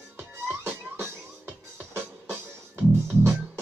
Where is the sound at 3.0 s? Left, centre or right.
Right.